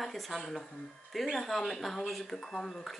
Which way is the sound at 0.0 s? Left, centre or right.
Centre.